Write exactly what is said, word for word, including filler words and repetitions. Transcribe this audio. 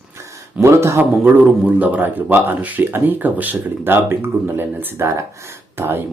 ಮೂಲತಃ ಮಂಗಳೂರು ಮೂಲದವರಾಗಿರುವ ಅನುಶ್ರೀ ಅನೇಕ ವರ್ಷಗಳಿಂದ ಬೆಂಗಳೂರಿನಲ್ಲೇ ನೆಲೆಸಿದ್ದಾರೆ. ತಾಯಿ.